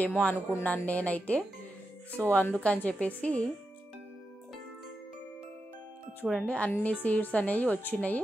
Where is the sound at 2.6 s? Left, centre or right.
Left.